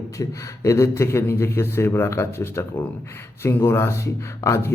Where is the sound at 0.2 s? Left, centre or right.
Left.